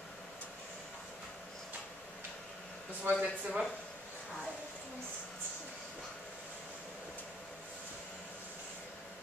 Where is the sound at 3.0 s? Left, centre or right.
Right.